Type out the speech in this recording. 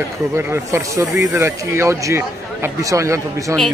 Ecco, per far sorridere a chi oggi ha bisogno, tanto bisogno.